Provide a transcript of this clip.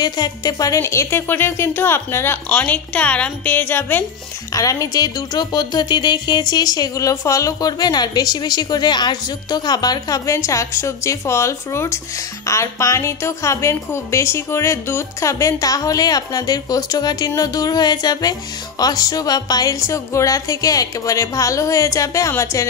থাকতে পারেন। এতে করেও কিন্তু আপনারা অনেকটা আরাম পেয়ে যাবেন। আর আমি যে দুটো পদ্ধতি দেখিয়েছি সেগুলো ফলো করবেন। আর বেশি বেশি করে আঁশযুক্ত খাবার খাবেন, শাকসবজি, ফল, ফ্রুটস, আর পানি তো খাবেন, খুব বেশি করে দুধ খাবেন, তাহলে আপনাদের কোষ্ঠকাঠিন্য দূর হয়ে যাবে, অশ্ব বা পাইলসও গোড়া থেকে একেবারে ভালো হয়ে যাবে। আমার চ্যানেল।